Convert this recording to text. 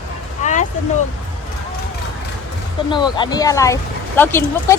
สนุก สนุก อันนี้อะไร เรากินก๋วย